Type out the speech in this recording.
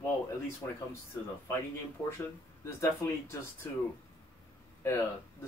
Well, at least when it comes to the fighting game portion, there's definitely just to the